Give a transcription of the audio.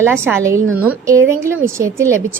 സർവകലാശാലയിൽ നിന്നും ഏതെങ്കിലും വിഷയത്തിൽ ലഭിച്ച.